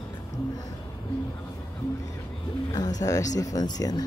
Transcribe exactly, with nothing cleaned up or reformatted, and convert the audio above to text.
Vamos a ver si funciona.